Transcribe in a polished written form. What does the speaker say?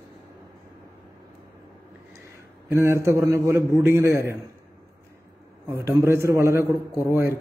പിന്നെ നേരത്തെ പറഞ്ഞ പോലെ ബ്രൂഡിങ്ങിന്റെ കാര്യമാണ്. ടെമ്പറേച്ചർ വളരെ കുറവായിരിക്കും.